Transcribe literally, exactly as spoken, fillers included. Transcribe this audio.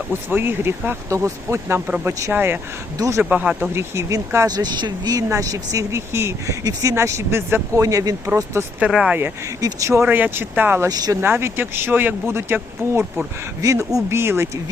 У своїх гріхах, то Господь нам пробачає дуже багато гріхів. Він каже, що Він наші всі гріхи і всі наші беззаконня Він просто стирає. І вчора я читала, що навіть якщо як будуть як пурпур, Він убілить.